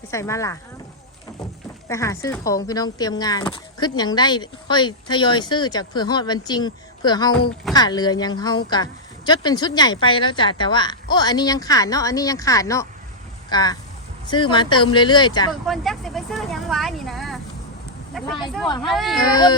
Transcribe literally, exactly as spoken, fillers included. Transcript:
ไปใส่มาล่ะ ไปหาซื้อของพี่น้องเตรียมงานคิดอย่างได้ค่อยทยอยซื้อจากเผื่อฮอดวันจริงเผื่อเฮาขาดเหลืออย่างเฮากะจดเป็นชุดใหญ่ไปแล้วจ้ะแต่ว่าโอ้อันนี้ยังขาดเนาะอันนี้ยังขาดเนาะ กะซื้อมาเติมเรื่อยๆจ้ะ บางคนจักสิไปซื้อหยังไว้นี่นะ จักสิไปซื้อ เออ